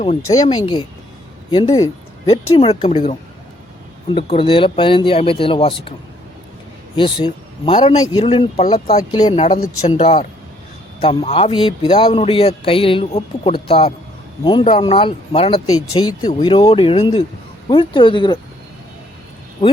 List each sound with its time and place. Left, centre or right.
0.3 s a man's voice: left
6.9 s a man's voice: left
19.6 s a man's voice: left